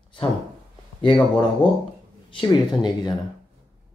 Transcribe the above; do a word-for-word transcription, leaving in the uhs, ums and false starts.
삼. 얘가 뭐라고? 십이 이렇다는 얘기잖아.